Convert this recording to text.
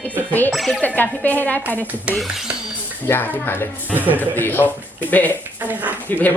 อีก10วิกิ๊กจัดการพี่เป้ให้ได้ภายใน10วิ ยากที่ผ่านเลย ดีเขาพี่เป้ อะไรคะ พี่เป้